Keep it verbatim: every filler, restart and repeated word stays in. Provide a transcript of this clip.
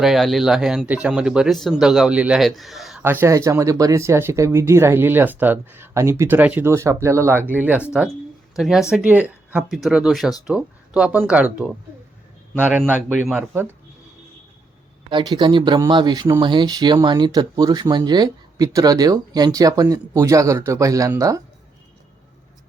आलेला आहे आणि त्याच्यामध्ये बरेच दगावलेले आहेत. अशा ह्याच्यामध्ये बरेचसे असे काही विधी राहिलेले असतात आणि पितराचे दोष आपल्याला लागलेले असतात. तर ह्यासाठी हा पितृदोष असतो, तो आपण काढतो नारायण नागबळीमार्फत. या ठिकाणी ब्रह्मा, विष्णू, महेश, यम आणि तत्पुरुष म्हणजे पितृदेव यांची आपण पूजा करतोय पहिल्यांदा.